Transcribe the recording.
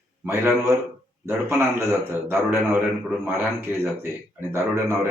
महिलांवर दडपण आणलं जातं, दारुड्या नवऱ्यांकडून मारहाण केली जाते आणि दारुड्या नवऱ्या.